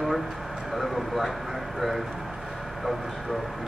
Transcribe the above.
Miller. I live on Black Neck Road, Douglasville,